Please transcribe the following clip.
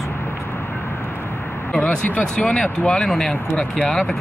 Allora, la situazione attuale non è ancora chiara perché